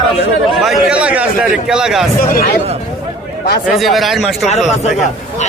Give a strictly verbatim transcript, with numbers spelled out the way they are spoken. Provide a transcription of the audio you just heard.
ভাই কেলা গাছ, ডাইরেক্ট কেলা গাছ। এই যে এবার আর মাছটা উঠলো, দেখেন।